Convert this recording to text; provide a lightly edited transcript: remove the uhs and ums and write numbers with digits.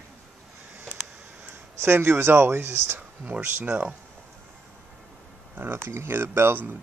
Same view as always, just more snow. I don't know if you can hear the bells in the